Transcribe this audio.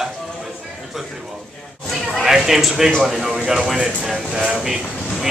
We played pretty well. The next game's a big one, you know, we got to win it, and we